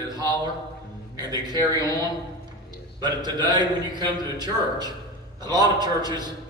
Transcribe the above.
They'd holler and they'd carry on. But today, when you come to a church, a lot of churches,